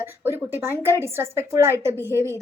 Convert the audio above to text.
ഒരു കുട്ടി ഭയങ്കര ഡിസ്റെസ്പെക്ട്ഫുൾ ആയിട്ട് ബിഹേവ് ചെയ്തു.